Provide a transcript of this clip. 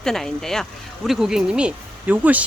아이인데요. 우리 고객님이 요걸